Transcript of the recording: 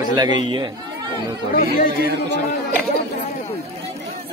लग गई है। थोड़ी।